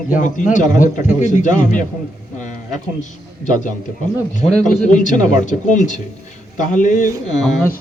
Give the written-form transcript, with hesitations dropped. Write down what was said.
কমে 3-4 হাজার টাকা হয়েছে, যা আমি এখন যা জানতে পারলাম। আপনার ঘরে বসে তাহলে কমছে না বাড়ছে? কমছে। তাহলে। আপনার।